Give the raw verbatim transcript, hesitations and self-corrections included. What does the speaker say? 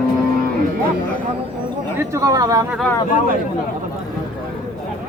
কিচ্ছু করবো না ভাই, আমরা।